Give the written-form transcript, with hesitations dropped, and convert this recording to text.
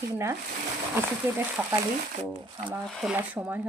ঠিক না, এসেছে এটা সকালেই, তো আমার খোলার সময়।